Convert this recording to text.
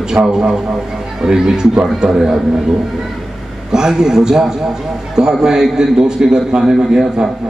अच्छा हो और एक बिच्छू काटता रहे आदमी को। कहा ये वजह? कहा मैं एक दिन दोस्त के घर खाने में गया था।